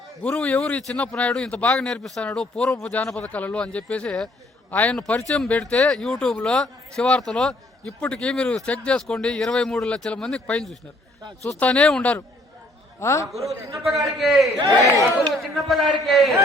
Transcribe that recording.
గురువు ఎవరు, ఈ చిన్నప్ప నాయుడు ఇంత బాగా నేర్పిస్తున్నాడు పూర్వపు జానపద కళలు అని చెప్పేసి ఆయన పరిచయం పెడితే యూట్యూబ్లో శివార్తలో ఇప్పటికీ మీరు చెక్ చేసుకోండి, 23 లక్షల మందికి పైన చూసినారు, చూస్తానే ఉండరు. గురువు చిన్నప్ప గారికి, గురువు చిన్నప్ప గారికి.